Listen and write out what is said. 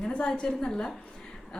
അങ്ങനെ സാധിച്ചു തരുന്നല്ല.